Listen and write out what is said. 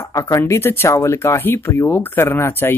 अखंडित चावल का ही प्रयोग करना चाहिए।